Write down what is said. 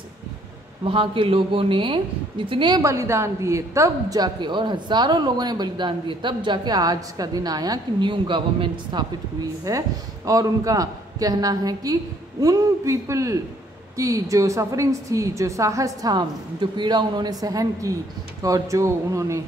वहाँ के लोगों ने इतने बलिदान दिए तब जाके, और हज़ारों लोगों ने बलिदान दिए तब जाके आज का दिन आया कि न्यू गवर्नमेंट स्थापित हुई है। और उनका कहना है कि उन पीपल की जो सफरिंग्स थी, जो साहस था, जो पीड़ा उन्होंने सहन की और जो उन्होंने।